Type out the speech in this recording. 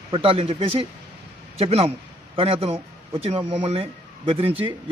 పెట్టాలి అని చెప్పేసి చెప్పినాము. కానీ అతను వచ్చి మమ్మల్ని బెదిరించి.